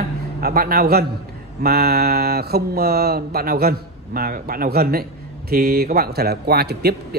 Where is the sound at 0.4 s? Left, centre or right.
Right.